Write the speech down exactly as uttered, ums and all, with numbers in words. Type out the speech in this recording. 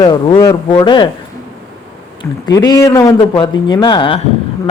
Rutherford திடீர்னு வந்து பார்த்தீங்கன்னா.